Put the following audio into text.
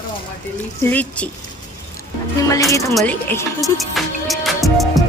લીચી મળી ગઈ તો મળી ગઈ.